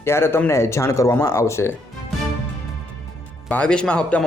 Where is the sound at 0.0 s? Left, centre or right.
Left.